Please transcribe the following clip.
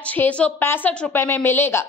665 रुपए में मिलेगा।